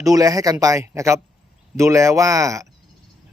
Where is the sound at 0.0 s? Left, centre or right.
Centre.